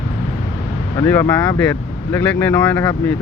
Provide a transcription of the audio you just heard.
ตอนนี้เรามาอัปเดตเล็กๆน้อยๆนะครับมี